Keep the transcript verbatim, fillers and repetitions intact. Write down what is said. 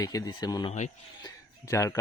রেখে দিছে মনে হয়, যার।